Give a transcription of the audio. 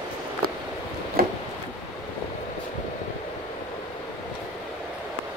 (no speech)